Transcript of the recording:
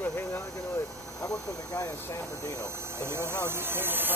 Hang out, you know. I worked with a guy in San Bernardino, and you know how he came across?